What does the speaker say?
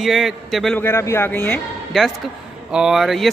ये टेबल वगैरह भी आ गई हैं, डेस्क, और ये।